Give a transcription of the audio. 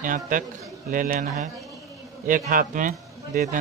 यहाँ तक ले लेना है, एक हाथ में दे देना।